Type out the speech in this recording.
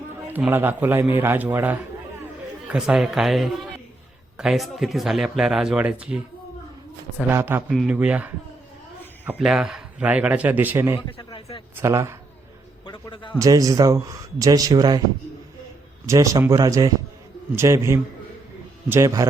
तुम्हाला दाखवला आहे मी राजवाडा कसा आहे, काय आहे, काय स्थिती झाली आपल्या राजवाड्याची. चला, आता आपण निघूया आपल्या रायगडाच्या दिशेने. चला, जय जिजाऊ, जय शिवराय, जय शंभूराजे, जय भीम, जय भारत.